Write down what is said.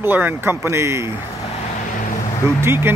And Company Boutique and